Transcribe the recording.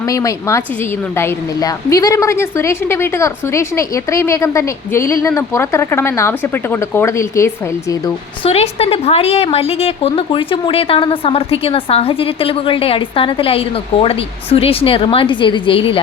അമ്മയുമായി match ചെയ്യുന്നുണ്ടായിരുന്നില്ല. വിവരമറിഞ്ഞ സുരേഷിന്റെ വീട്ടുകാർ സുരേഷിനെ എത്രയും വേഗം തന്നെ ജയിലിൽ നിന്നും പുറത്തിറക്കണമെന്നാവശ്യപ്പെട്ടുകൊണ്ട് കോടതിയിൽ കേസ് ഫയൽ ചെയ്തു. സുരേഷ് തന്റെ ഭാര്യയായ മല്ലികയെ കൊന്നു കുഴിച്ചു മൂടിയതാണെന്ന് സമർത്ഥിക്കുന്ന സാഹചര്യ തെളിവുകളുടെ അടിസ്ഥാനത്തിലായിരുന്നു കോടതി സുരേഷിനെ റിമാൻഡ് ചെയ്ത് ജയിലിലാക്കിയത്.